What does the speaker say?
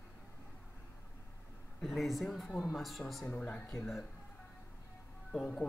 Les informations selon lesquelles on.